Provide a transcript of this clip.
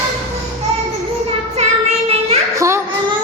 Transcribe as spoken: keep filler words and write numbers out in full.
हा.